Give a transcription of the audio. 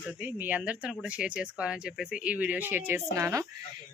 మీ అందరితో కూడా షేర్ చేసుకోవాలని చెప్పేసి ఈ వీడియో షేర్ చేస్తున్నాను.